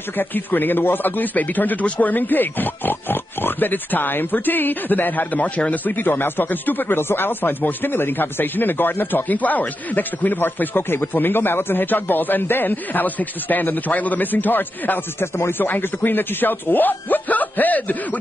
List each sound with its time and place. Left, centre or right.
0.2 s speech: left